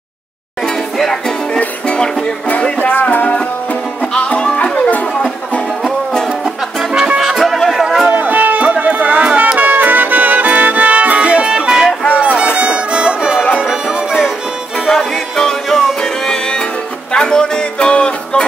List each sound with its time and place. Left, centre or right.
0.9 s music: centre
2.5 s music: left
4.1 s music: left
6.4 s music: centre
7.2 s music: centre
8.1 s music: right
11.4 s music: centre
12.1 s music: right
14.9 s music: centre